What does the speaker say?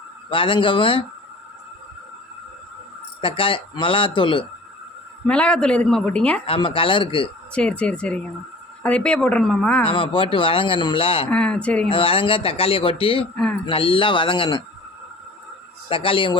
வதங்கவும் தக்காளி மிளகாத்தூள். மிளகாத்தூள் எதுக்குமா போட்டீங்க? ஆமாம், கலருக்கு. சரி சரி சரிங்கம்மா. அதை எப்பயே போட்டுறணுமாம்மா? ஆமாம், போட்டு வதங்கணும்ல. ஆ சரிங்க. அது வதங்க தக்காளியை கொட்டி நல்லா வதங்கணும். தக்காளியை.